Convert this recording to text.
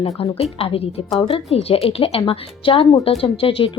નાખવાનું. કંઈક આવી રીતે પાવડર થઈ જાય એટલે એમાં 4 મોટા ચમચા જેટલું.